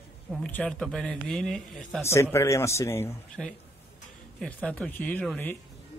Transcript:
Un certo Benedini è stato... Sempre lì a Massenigo? Sì, è stato ucciso lì.